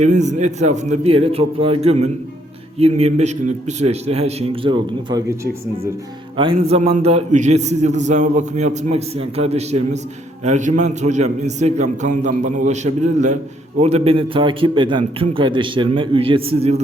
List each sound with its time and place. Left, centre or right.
0.0 s a man's voice: right
6.3 s a man's voice: centre